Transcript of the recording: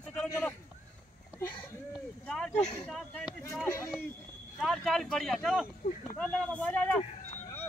चलो चलो 4 36 4 37 4 40 बढ़िया। चलो चल लगा बाबू, आजा आजा।